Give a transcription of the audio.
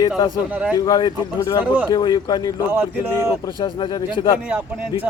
येत असून तिवगाळ येथील धोंडीराम मुठ्ठे व युवकांनी लोकप्रतिनिधी व प्रशासनाच्या निषेधात आपण यांचा.